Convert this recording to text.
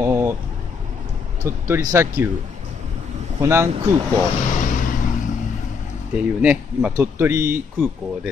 鳥取砂丘湖南空港っていうね、今鳥取空港で。